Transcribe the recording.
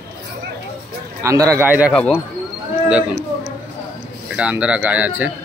আন্দারা গায়ে দেখাবো, দেখুন এটা আন্দারা গায়ে আছে।